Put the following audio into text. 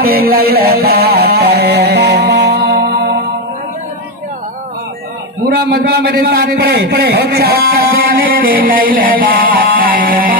निकलल बा। पूरा मजमा मेरे साथ पढ़े। चाँद निकलल बा।